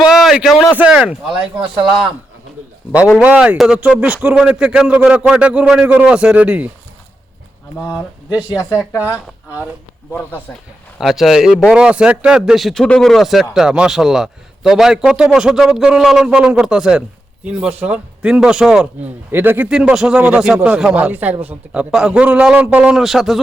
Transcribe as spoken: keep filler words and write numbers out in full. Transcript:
ভাই কেমন আছেন? ওয়ালাইকুম আসসালাম। বাবুল ভাই, চব্বিশ কুরবানিকে কেন্দ্র করে কয়টা কুরবানির গরু আছে রেডি? আমার দেশি আছে একটা আর বড় আছে একটা। আচ্ছা, এই বড় আছে একটা, দেশি ছোট গরু আছে একটা, মাশাল্লাহ। তো ভাই কত বছর যাবত গরু লালন পালন করতেছেন? তিন বছর। তিন বছর। এটা কি তিন বছর যাবত আছে আপনার খামার? চার বছর থেকে। পা- গরু লালন পালনের সাথে।